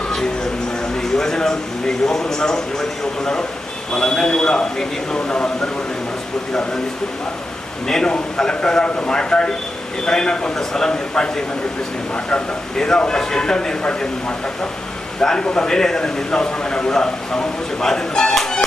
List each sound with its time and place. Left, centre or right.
0.9 s a sound: centre
2.0 s a man's voice: centre
3.9 s a man's voice: centre
7.9 s a man's voice: centre
15.2 s a man's voice: centre